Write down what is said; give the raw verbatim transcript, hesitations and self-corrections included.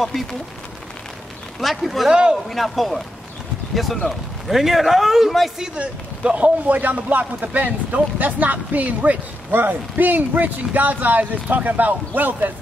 People. Black people as a whole, we not poor. Yes or no? Bring it on! You might see the, the homeboy down the block with the Benz. Don't, that's not being rich. Right. Being rich in God's eyes is talking about wealth as